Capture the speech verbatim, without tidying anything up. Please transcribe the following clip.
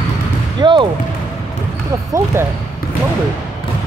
Yo! You gonna float that. Floater.